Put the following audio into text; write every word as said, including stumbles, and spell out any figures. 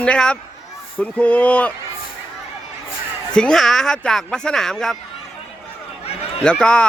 นะครับ คุณครู สิงหาครับจากวัดสนามครับ แล้วก็